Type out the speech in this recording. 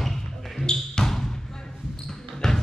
There you go. Next.